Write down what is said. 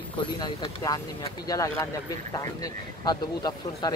Piccolina di 7 anni, mia figlia la grande a 20 anni ha dovuto affrontare.